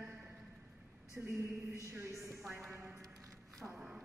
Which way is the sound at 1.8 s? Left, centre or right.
Right.